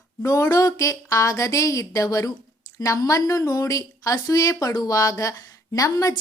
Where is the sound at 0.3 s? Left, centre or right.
Left.